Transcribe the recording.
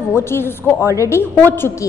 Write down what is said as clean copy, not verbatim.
वो चीज़ उसको ऑलरेडी हो चुकी।